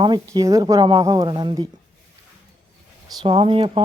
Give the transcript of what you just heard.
சுவாமிக்கு எதிர்ப்புறமாக ஒரு நந்தி. சுவாமியப்பா.